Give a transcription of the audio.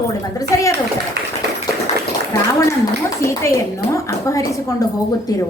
ಓಡಿ ಬಂದರು. ಸರಿಯಾದ ಉತ್ತರ. ರಾವಣನು ಸೀತೆಯನ್ನು ಅಪಹರಿಸಿಕೊಂಡು ಹೋಗುತ್ತಿರುವ.